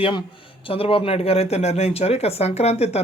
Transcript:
CM Chandrababu Naidu గారు అయితే నిర్ణయించారు. ఇక సంక్రాంతి.